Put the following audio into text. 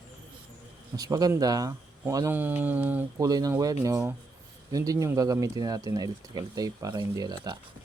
Mas maganda kung anong kulay ng wire nyo, yun din yung gagamitin natin na electrical tape para hindi halata.